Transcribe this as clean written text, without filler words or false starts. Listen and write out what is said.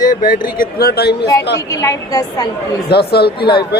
ये बैटरी कितना टाइम इसका? बैटरी की लाइफ 10 साल की है। 10 साल की लाइफ है।